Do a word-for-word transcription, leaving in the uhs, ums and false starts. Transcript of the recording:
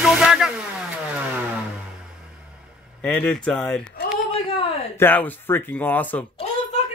Go back up. And it died. Oh my god. That was freaking awesome. Oh, the fucking.